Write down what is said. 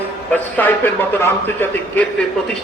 বা স্ট্রাইপের মতন আন্তর্জাতিক গেটওয়ে প্রতিষ্ঠা।